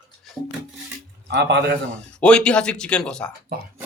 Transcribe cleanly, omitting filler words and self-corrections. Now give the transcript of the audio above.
আমার পা দেখাচ্ছে আমার। ঐতিহাসিক চিকেন কষা।